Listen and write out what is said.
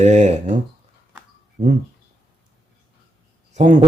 응? 응? 성공.